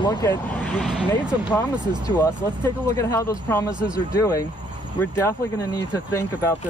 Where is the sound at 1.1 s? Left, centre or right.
Centre.